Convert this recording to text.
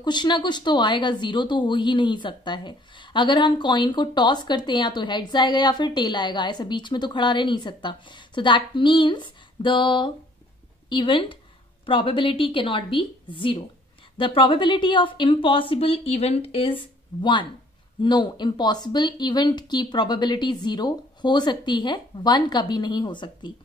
कुछ ना कुछ तो आएगा, जीरो तो हो ही नहीं सकता है। अगर हम कॉइन को टॉस करते हैं या तो हेड्स आएगा या फिर टेल आएगा, ऐसा बीच में तो खड़ा रह नहीं सकता। So that means the event probability cannot be zero. The probability of impossible event is 1. No, impossible event की प्रोबेबिलिटी जीरो हो सकती है, 1 कभी नहीं हो सकती।